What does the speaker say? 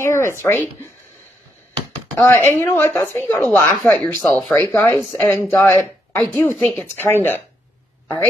Harris, right? And you know what? That's when you gotta laugh at yourself, right, guys? And I do think it's kind of, all right?